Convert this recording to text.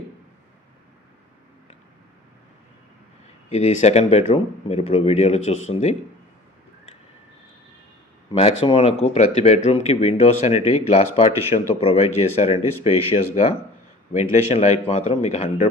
ఇది second bedroom, మీరు ఇప్పుడు వీడియోలో చూస్తుంది. మ్యాక్సిమం మనకు ప్రతి బెడ్రూమ్కి విండోస్ అనేటివి గ్లాస్ పార్టిషన్తో ప్రొవైడ్ చేశారండి. స్పేషియస్గా వెంటిలేషన్ లైట్ మాత్రం మీకు 100.